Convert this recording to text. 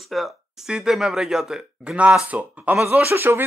Сега. Сите ме вреѓате. Гнасо. Ама зошто шо ви